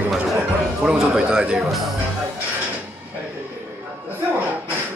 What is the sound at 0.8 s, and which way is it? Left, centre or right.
Speech, centre.